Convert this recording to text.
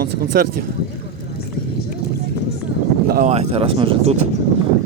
Концертів. Давайте, раз ми вже тут.